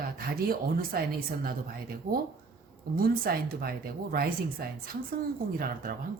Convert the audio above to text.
달이 어느 사인에 있었나도 봐야 되고 moon sign도 봐야 되고 rising sign, 상승궁이라 그러더라고.